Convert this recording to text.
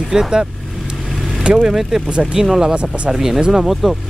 Bicicleta que obviamente pues aquí no la vas a pasar bien. Es una moto